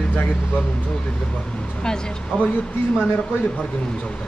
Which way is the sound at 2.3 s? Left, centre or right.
Left.